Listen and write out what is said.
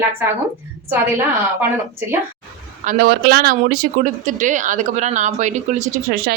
Relax ஆகும். So அதெல்லாம் பண்ணணும், சரியா? அந்த ஒர்க்கெல்லாம் நான் முடித்து கொடுத்துட்டு அதுக்கப்புறம் நான் போயிட்டு குளிச்சுட்டு ஃப்ரெஷ்ஷாக.